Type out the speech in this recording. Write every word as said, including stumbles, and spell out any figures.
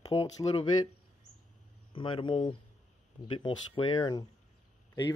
Ports a little bit, made them all a bit more square and even.